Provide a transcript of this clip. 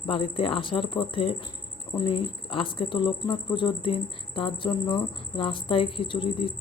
বাড়িতে আসার পথে উনি আজকে তো লোকনাথ পুজোর দিন, তার জন্য রাস্তায় খিচুড়ি।